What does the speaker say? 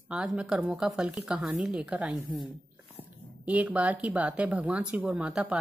आज मैं कर्मों का फल की कहानी लेकर आई हूँ। एक बार की बात है, भगवान शिव और माता।